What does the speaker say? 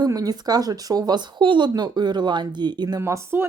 Мені скажуть, що у вас холодно у Ірландії і нема сонця.